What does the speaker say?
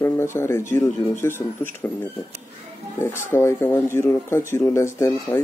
करना चाह रहे हैं 0 0 से संतुष्ट करने पर। तो x का y का मान 0 रखा, 0 लेस देन 5।